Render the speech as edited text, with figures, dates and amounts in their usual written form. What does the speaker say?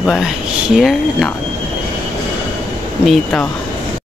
Here? No. Dito.